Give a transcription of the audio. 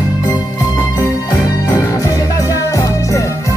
谢谢大家，好，谢谢。